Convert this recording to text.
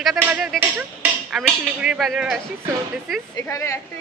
কলকাতা বাজার দেখেছো, আমরা শিলিগুড়ির বাজার আসি। So this is এখানে একটা।